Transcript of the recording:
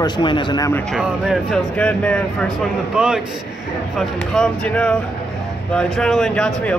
First win as an amateur. Oh man, it feels good, man. First one in the books. Fucking pumped, you know. The adrenaline got to me a